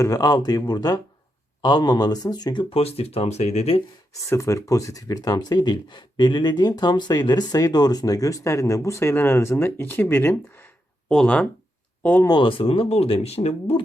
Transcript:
Ve 6'yı burada almamalısınız. Çünkü pozitif tam sayı dedi. 0 pozitif bir tam sayı değil. Belirlediğin tam sayıları sayı doğrusunda gösterdiğinde bu sayıların arasında 2 birim olan olma olasılığını bul demiş. Şimdi burada